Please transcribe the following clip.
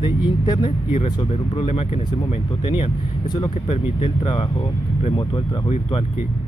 De internet y resolver un problema que en ese momento tenían. Eso es lo que permite el trabajo remoto, el trabajo virtual, que